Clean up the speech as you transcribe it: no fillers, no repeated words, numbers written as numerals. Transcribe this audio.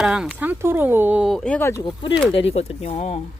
상토로 해가지고 뿌리를 내리거든요.